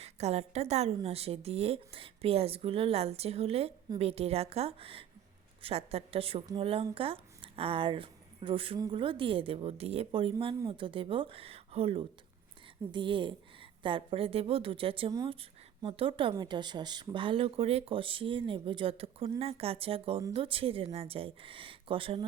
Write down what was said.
কালারটা দারুণ আসে। দিয়ে পেঁয়াজগুলো লালচে হলে বেটে রাখা 7-8টা শুকনো লঙ্কা আর রসুনগুলো দিয়ে দেব। দিয়ে পরিমাণ মতো দেব হলুদ। দিয়ে তারপরে দেব 2 চা চামচ মতো টমেটো সস। ভালো করে কষিয়ে নেব যতক্ষণ না কাঁচা গন্ধ ছেড়ে না যায়। কষানো।